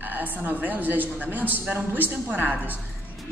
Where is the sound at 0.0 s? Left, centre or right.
Right.